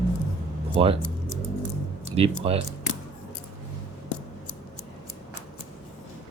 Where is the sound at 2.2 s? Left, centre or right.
Centre.